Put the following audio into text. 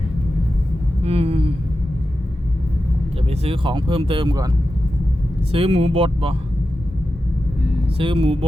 จะไปซื้อของเพิ่มเติมก่อน ซื้อหมูบดบ่ ซื้อหมูบ